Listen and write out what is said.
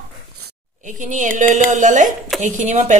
এইখিনি yellow yellow ওলালে, এইখিনি মই।